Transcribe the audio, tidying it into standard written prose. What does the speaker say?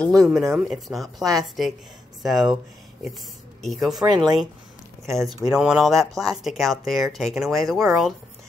Aluminum, it's not plastic, so it's eco-friendly because we don't want all that plastic out there taking away the world.